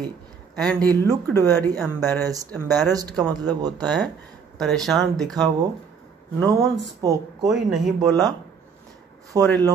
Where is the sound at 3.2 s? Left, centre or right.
Centre.